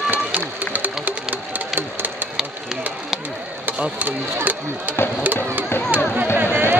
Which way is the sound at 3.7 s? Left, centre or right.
Right.